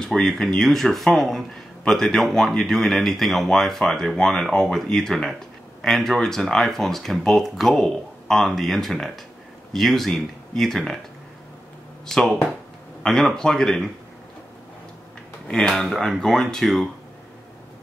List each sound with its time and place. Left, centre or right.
0.0 s speech: centre
12.1 s speech: centre
15.4 s speech: centre